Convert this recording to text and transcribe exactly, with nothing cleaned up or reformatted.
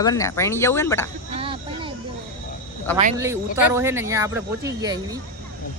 ખબર ને, પૈણી જવું હે ને બેટા? હા, પણાઈ દેવો. ફાઇનલી ઉતારો છે ને, ત્યાં આપણે પહોંચી ગયા એવી.